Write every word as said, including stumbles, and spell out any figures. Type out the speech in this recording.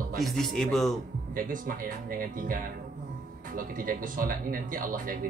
He's disabled. Jaga sembahyang, jangan tinggal. Kalau kita jaga solat ni, nanti Allah jaga.